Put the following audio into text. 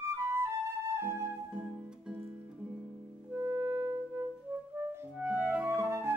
(no speech)